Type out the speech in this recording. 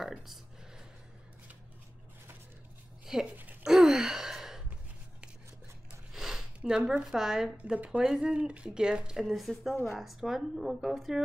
Cards. Okay. Number 5, The Poisoned Gift, and this is the last one we'll go through.